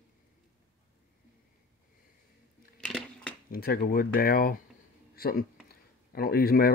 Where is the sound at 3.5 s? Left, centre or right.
Left.